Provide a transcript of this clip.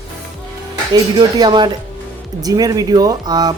এই ভিডিওটি আমার জিমের ভিডিও।